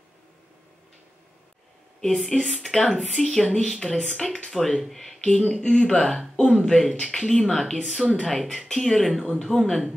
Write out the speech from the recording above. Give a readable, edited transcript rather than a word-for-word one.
Es ist ganz sicher nicht respektvoll gegenüber Umwelt, Klima, Gesundheit, Tieren und hungernden.